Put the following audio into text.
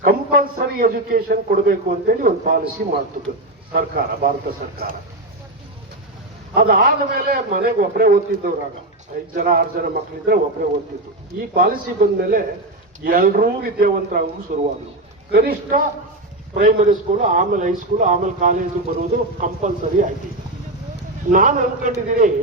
Compulsory education ಕೊಡಬೇಕು ಅಂತೇಳಿ ಒಂದು ಪಾಲಿಸಿ ಮಾಡ್ತದೆ ಸರ್ಕಾರ, ಭಾರತ ಸರ್ಕಾರ. ಅದಾದ ಮೇಲೆ ಮನೆಗೆ ಒಬ್ಬರೇ ಓದ್ತಿದ್ದವ್ರಾಗ 5 ಜನ 6 ಜನ ಮಕ್ಕಳಿದ್ರೆ ಒಬ್ಬರೇ ಓದ್ತಿದ್ರು. ಈ ಪಾಲಿಸಿ ಬಂದ್ಮೇಲೆ ಎಲ್ಲರೂ ವಿದ್ಯಾವಂತರಾಗೋಕೆ ಶುರುವಾದ್ರು. ಕನಿಷ್ಠ ಪ್ರೈಮರಿ ಸ್ಕೂಲು, ಆಮೇಲೆ ಹೈಸ್ಕೂಲು, ಆಮೇಲೆ ಕಾಲೇಜು ಬರುವುದು ಕಂಪಲ್ಸರಿ ಆಯ್ತು. ನಾನು ಅನ್ಕೊಂಡಿದ್ದೀನಿ.